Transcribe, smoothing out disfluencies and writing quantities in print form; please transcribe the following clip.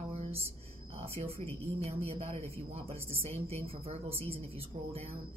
Feel free to email me about it if you want, but it's the same thing for Virgo season if you scroll down.